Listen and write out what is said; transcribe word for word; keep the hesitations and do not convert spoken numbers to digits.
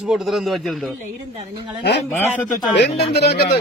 போட்டு திறந்து வச்சிருந்தோம். இல்ல, இருந்தது. நீங்கள் எந்தெந்த நோக்கத்தை?